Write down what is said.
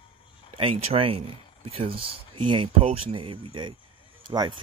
ain't training because he ain't posting it every day. Like.